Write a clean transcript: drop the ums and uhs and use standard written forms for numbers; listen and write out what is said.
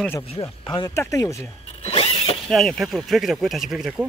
손을 잡으시고요. 방아쇠 딱 당겨보세요. 네, 아니요. 100% 브레이크 잡고요. 다시 브레이크 잡고.